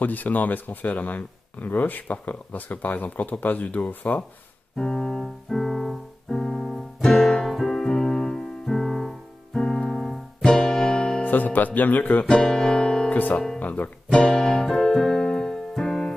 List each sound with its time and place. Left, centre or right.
0.0 s speech: left
4.7 s piano: centre
7.5 s keyboard: centre
9.6 s music: centre
11.2 s speech: left
12.3 s music: centre
13.1 s speech: left
14.1 s music: centre